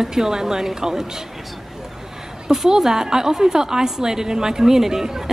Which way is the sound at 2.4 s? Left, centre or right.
Centre.